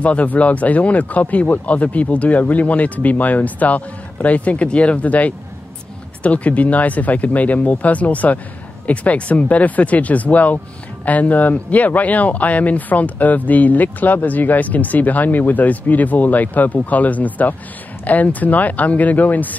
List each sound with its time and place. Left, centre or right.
0.0 s speech: left